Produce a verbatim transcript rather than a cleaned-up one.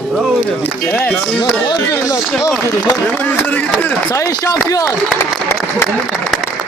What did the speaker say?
Evet. Aferin lan, aferin lan. Sayın şampiyon.